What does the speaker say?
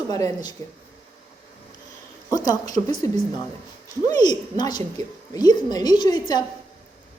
Варенички. Отак, щоб ви собі знали. Ну і начинки. Їх налічується.